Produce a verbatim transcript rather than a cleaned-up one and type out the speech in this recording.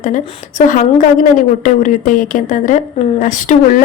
So ಹಾಗಾಗಿ ನನಗೆ ಹೊಟ್ಟೆ ಉರಿಯುತ್ತೆ. ಏಕೆ ಅಂತಂದರೆ ಅಷ್ಟು ಒಳ್ಳೆ.